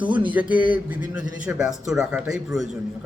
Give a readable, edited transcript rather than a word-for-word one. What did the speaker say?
নিজেকে বিভিন্ন জিনিসে ব্যস্ত রাখাটাই প্রয়োজনীয়।